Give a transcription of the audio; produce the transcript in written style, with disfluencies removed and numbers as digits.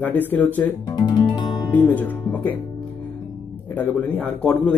গানটির স্কেল হচ্ছে D major. ওকে, এটা আগে বলে নিই। আর কর্ডগুলো।